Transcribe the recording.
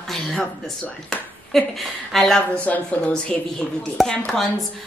I love this one. I love this one for those heavy, heavy days. Tampons.